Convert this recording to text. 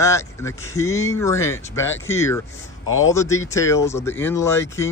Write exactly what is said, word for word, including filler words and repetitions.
Back in the King Ranch back here, all the details of the inlay King.